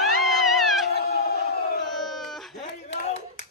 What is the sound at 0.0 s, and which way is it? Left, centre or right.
Cat, centre.